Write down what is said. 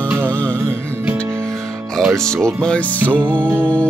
I sold my soul.